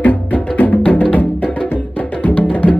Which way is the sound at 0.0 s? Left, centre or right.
Left.